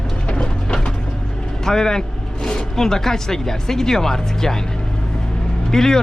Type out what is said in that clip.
Tabii ben bunda kaçla giderse gidiyorum artık yani. Biliyorum.